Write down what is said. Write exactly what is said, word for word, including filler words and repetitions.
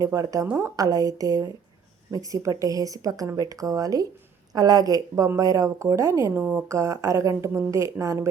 పడతామో అలా అయితే మిక్సీ పట్టేసి పక్కన పెట్టుకోవాలి. అలాగే బొంబాయి రవ్వ కూడా నేను ఒక అరగంట ముందే నానబె.